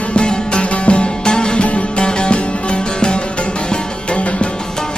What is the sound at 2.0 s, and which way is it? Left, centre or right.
Music, left.